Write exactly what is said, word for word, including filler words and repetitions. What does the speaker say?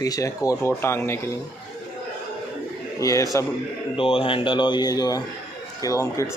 पीछे coat vote टांगने के लिए। ये सब डोर हैंडल और ये जो है क्रोम किट।